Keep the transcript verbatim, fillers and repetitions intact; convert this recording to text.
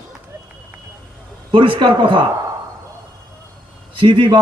পরিষ্কার কথা, সিধি।